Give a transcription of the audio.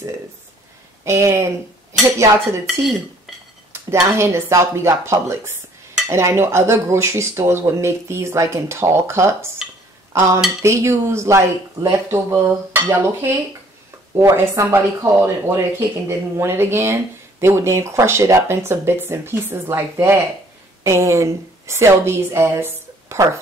And hip y'all to the T. Down here in the South, we got Publix. And I know other grocery stores would make these like in tall cups. They use like leftover yellow cake, or if somebody called and ordered a cake and didn't want it again, they would then crush it up into bits and pieces like that and sell these as perfect.